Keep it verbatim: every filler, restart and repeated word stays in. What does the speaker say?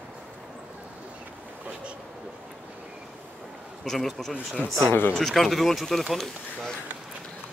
Możemy rozpocząć jeszcze raz? Czy już każdy wyłączył telefony? Tak.